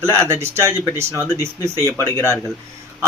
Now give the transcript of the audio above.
அந்த டிஸ்சார்ஜ் பெட்டிஷனை வந்து டிஸ்மிஸ் செய்யப்படுகிறார்கள்.